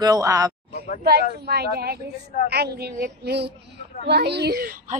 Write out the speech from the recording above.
Grow up. But my dad is angry with me. Why you?